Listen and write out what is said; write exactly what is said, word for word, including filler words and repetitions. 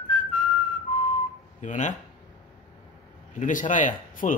Gimana? Indonesia Raya full.